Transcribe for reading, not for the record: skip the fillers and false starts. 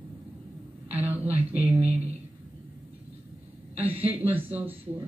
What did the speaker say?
I don't like being needy. I hate myself for it.